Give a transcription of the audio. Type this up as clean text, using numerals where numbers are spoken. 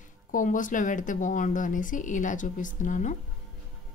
కోంబోస్లో పెడితే బాగుండు అనేసి ఇలా చూపిస్తున్నాను.